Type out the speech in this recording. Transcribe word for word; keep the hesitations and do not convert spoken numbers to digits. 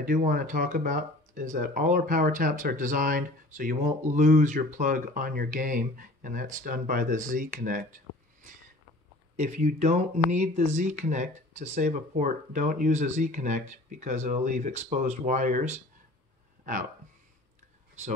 I do want to talk about is that all our PowerTaps are designed so you won't lose your plug on your game, and that's done by the Z-Connect. If you don't need the Z-Connect to save a port, don't use a Z-Connect because it'll leave exposed wires out. So.